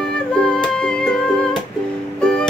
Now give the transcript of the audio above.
Lion.